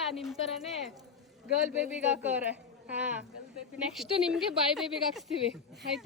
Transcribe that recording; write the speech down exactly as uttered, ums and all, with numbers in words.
ನಿಮ್ ತರನೇ ಗರ್ಲ್ ಬೇಬಿಗೆ ಹಾಕೋರೆ. ಹಾ, ನೆಕ್ಸ್ಟ್ ನಿಮ್ಗೆ ಬಾಯ್ ಬೇಬಿಗೆ ಹಾಕ್ಸ್ತೀವಿ, ಆಯ್ತಾ?